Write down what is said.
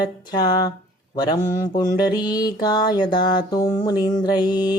वरं पुण्डरीकाय दातुं मुनीन्द्रैः.